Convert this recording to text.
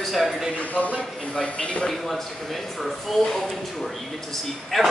Saturday to the public. Invite anybody who wants to come in for a full open tour. You get to see everything.